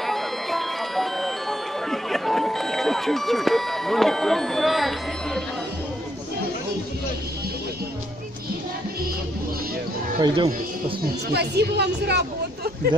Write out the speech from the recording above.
Пойдем посмотрим. Спасибо вам за работу. Да.